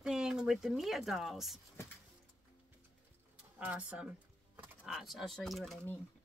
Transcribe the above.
Thing with the Miiya dolls. Awesome. I'll show you what I mean.